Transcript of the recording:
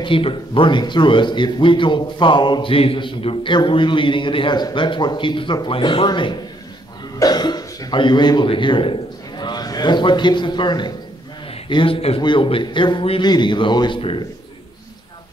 Keep it burning through us if we don't follow Jesus and do every leading that he has. That's what keeps the flame burning. Are you able to hear it? That's what keeps it burning, is as we obey every leading of the Holy Spirit.